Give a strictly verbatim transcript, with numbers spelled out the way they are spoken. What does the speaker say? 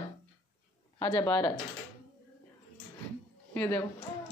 आजा बाहर आजा। ये देखो।